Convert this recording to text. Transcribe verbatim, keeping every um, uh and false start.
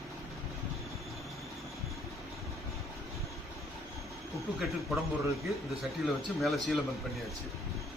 உப்பு கட்டு புடம் போடுறதுக்கு இந்த சட்டியில் வச்சு மேலே சீலமன் பண்ணியாச்சு.